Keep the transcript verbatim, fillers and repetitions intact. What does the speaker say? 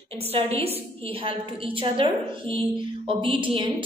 In studies, he helped to each other, he obedient.